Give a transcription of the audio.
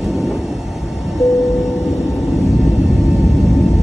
(no speech)